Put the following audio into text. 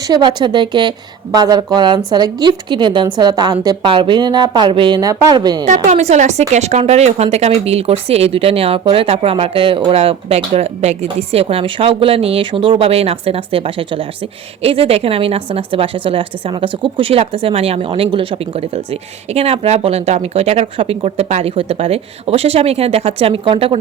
সে বাচ্চাদেরকে বাজার করান ছাড়া, গিফট কিনে দেন ছাড়া তা আনতে পারবেন না, পারবেন না, পারবেন না। তারপর আমি চলে আসছি ক্যাশ কাউন্টারে, ওখান থেকে আমি বিল করছি। এই দুইটা নেওয়ার পরে তারপর আমাকে ওরা ব্যাগ ব্যাগ দিয়ে দিচ্ছে। ওখানে আমি সবগুলো নিয়ে সুন্দরভাবে নাচতে নাচতে বাসায় চলে আসছি। এই যে দেখেন, আমি নাচতে নাচতে বাসায় চলে আসতেছি, আমার কাছে খুব খুশি লাগতেছে, মানে আমি অনেকগুলো শপিং করে ফেলছি। এখানে আপনারা বলেন তো আমি কয় টাকার শপিং করতে পারি হতে পারে। অবশেষে আমি এখানে দেখাচ্ছি আমি কোনটা কোনটা।